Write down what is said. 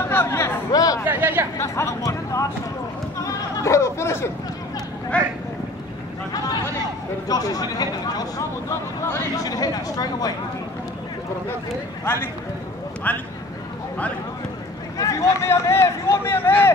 Yes. Yeah. That's what I want. No, finish it. Hey. Josh, you should have hit that, Josh. You should have hit that straight away. Ali. Ali. Ali. If you want me, I'm here. If you want me, I'm here.